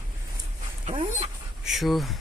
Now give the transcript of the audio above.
Şu.